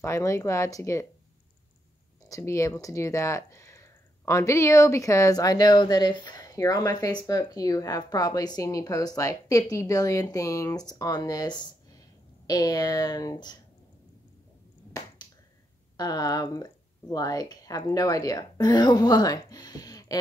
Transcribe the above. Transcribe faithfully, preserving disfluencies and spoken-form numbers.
Finally glad to get to be able to do that on video, because I know that if you're on my Facebook, you have probably seen me post like fifty billion things on this and um, like have no idea why.